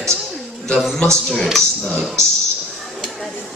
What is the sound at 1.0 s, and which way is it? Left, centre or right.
Speech, centre.